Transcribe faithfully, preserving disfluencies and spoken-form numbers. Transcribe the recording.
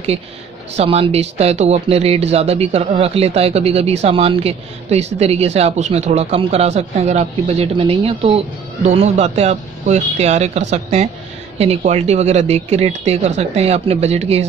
के सामान बेचता है तो वो अपने रेट ज़्यादा भी कर रख लेता है कभी कभी सामान के। तो इसी तरीके से आप उसमें थोड़ा कम करा सकते हैं अगर आपकी बजट में नहीं है तो। दोनों बातें आपको इख्तियार कर सकते हैं, यानी क्वालिटी वगैरह देख के रेट तय कर सकते हैं या अपने बजट के।